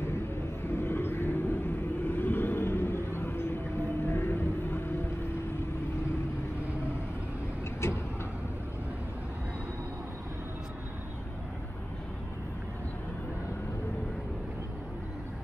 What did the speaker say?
(no speech)